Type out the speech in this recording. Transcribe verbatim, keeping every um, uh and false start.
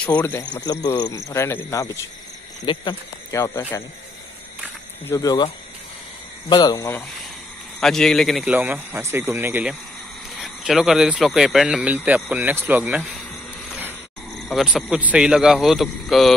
छोड़ दें, मतलब रहने दें, ना बेचे। देखते हैं क्या होता है क्या नहीं, जो भी होगा बता दूंगा मैं। आज ये लेके निकला हूँ मैं ऐसे ही घूमने के लिए। चलो कर दे इस व्लॉग का एंड, मिलते हैं आपको नेक्स्ट व्लॉग में। अगर सब कुछ सही लगा हो तो।